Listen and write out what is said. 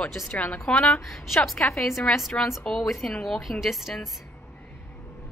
Just around the corner. Shops, cafes and restaurants all within walking distance.